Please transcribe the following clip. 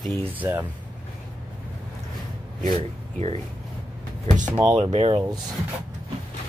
These your smaller barrels.